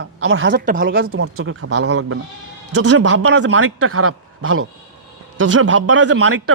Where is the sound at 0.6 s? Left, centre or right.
Right.